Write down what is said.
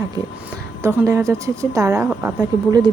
থাকে, তখন দেখা যাচ্ছে যে তারা আপনাকে বলে দিবে।